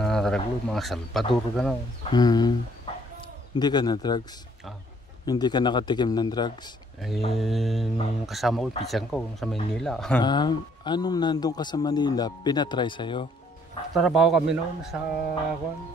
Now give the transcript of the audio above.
Drug lord, mga Salvador, gano'n. Hindi ka na drugs? Ah. Hindi ka nakatikim ng drugs? Eh, nung kasama ko yung pinsan ko sa Maynila. Ah, anong nandun ka sa Manila, pinatry sa'yo? Trabaho kami noon sa kwan.